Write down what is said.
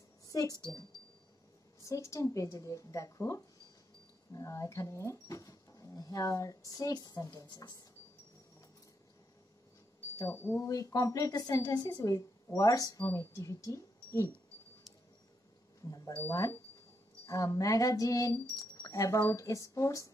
16. 16 পেজে দেখো, এখানে here six sentences. তো we complete the sentences with words from activity E. Number 1, a magazine about sports.